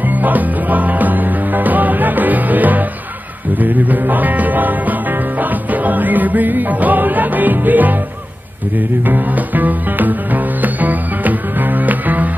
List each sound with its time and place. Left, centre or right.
0.1 s music: right